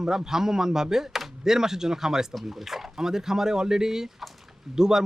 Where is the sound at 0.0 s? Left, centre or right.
Centre.